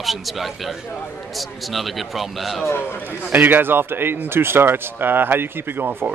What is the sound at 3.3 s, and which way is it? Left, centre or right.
Speech, right.